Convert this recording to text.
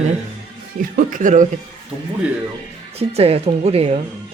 이렇게 들어가. 동굴이에요. 진짜예요, 동굴이에요.